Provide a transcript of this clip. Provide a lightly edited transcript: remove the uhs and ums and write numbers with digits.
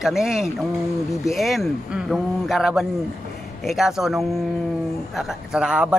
Kami, nung BBM, nung karaban, eh kaso nung sa haba.